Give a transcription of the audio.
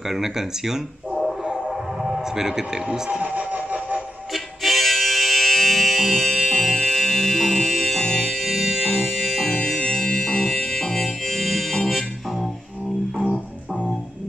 Tocar una canción. Espero que te guste.